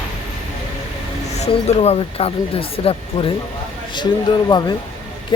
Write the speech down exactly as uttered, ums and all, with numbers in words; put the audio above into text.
সুন্দরভাবে কার্টুনটা সেট করে সুন্দরভাবে।